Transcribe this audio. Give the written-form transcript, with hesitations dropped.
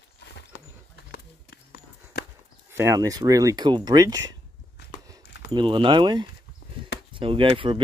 Found this really cool bridge, middle of nowhere. So we'll go for a bit.